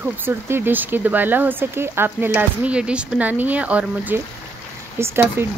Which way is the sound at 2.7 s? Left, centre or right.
Centre.